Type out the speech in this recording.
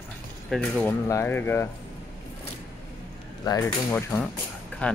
这就是我们来这中国城看。